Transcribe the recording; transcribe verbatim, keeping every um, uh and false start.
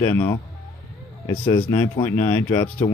Demo. It says nine point nine drops to